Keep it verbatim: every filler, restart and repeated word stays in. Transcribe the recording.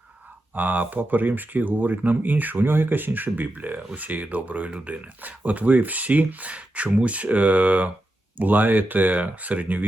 А Папа Римський говорить нам інше, у нього якась інша Біблія у цієї доброї людини. От ви всі чомусь е, лаєте середньовічні.